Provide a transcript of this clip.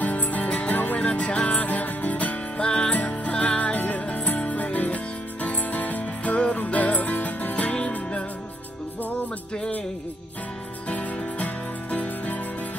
In the wintertime, by a fireplace, cuddled up, dreaming of the warmer days.